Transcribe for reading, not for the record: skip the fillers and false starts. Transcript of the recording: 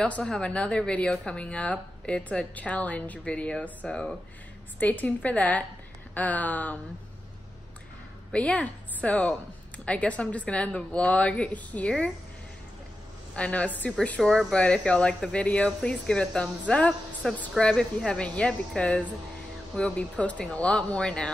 I also have another video coming up. It's a challenge video, so stay tuned for that. But yeah, so I guess I'm just gonna end the vlog here. I know it's super short, but if y'all like the video, please give it a thumbs up. Subscribe if you haven't yet, because we'll be posting a lot more now.